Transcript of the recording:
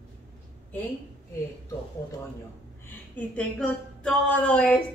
En esto, otoño. Y tengo todo esto.